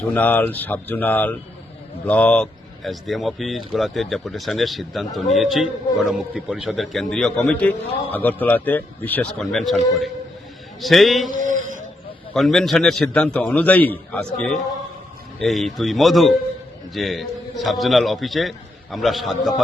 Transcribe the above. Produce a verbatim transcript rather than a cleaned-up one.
Zonal, sub zonal, block, S D M office গুলাতে ডেপুটেশনের সিদ্ধান্ত নিয়েছি। গণমুক্তি পরিষদের কেন্দ্রীয় কমিটি আগরতলাতে বিশেষ কনভেনশন করে। সেই কনভেনশনের সিদ্ধান্ত অনুযায়ী আজকে এই তুই মধু যে সাবজোনাল অফিসে আমরা সাত দফা।